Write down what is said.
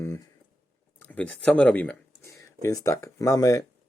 Więc co my robimy? Więc tak, mamy.